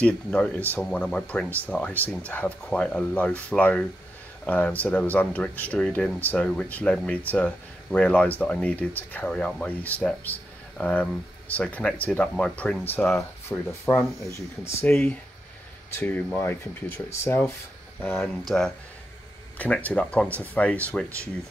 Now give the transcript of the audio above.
Did notice on one of my prints that I seem to have quite a low flow, so there was under extruding, so which led me to realize that I needed to carry out my E-steps. So connected up my printer through the front, as you can see, to my computer itself, and connected up Pronterface, which you